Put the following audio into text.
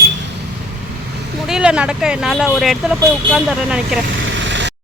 முடியல நடக்க என்னால். ஒரு இடத்துல போய் உட்காந்துறேன்னு நினைக்கிறேன்.